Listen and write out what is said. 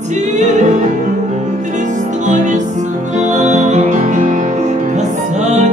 Листвой весна.